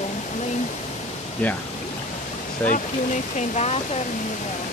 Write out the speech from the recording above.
Alleen Ja, zeker. Afjoen heeft geen water en hier wel.